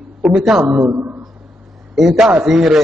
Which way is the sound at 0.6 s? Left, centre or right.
Right.